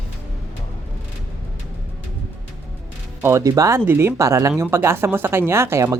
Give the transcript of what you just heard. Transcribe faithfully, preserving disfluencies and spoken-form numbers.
O, di ba? Ang dilim, para lang yung pag-asa mo sa kanya, kaya mag